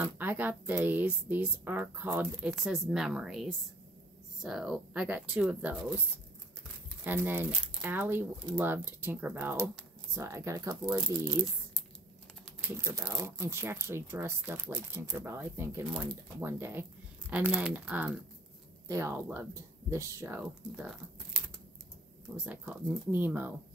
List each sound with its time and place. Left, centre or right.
0.0 s speech: centre
7.1 s speech: centre
12.6 s speech: centre
22.4 s speech: centre